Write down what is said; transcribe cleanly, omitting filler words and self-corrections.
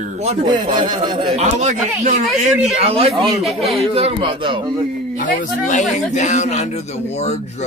1.5. Okay. I like it. No, Okay, you guys weren't even Andy, I like you. What are you talking about, though? I was laying down under the wardrobe.